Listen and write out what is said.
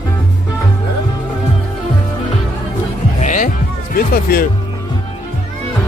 Hä? Das wird voll viel.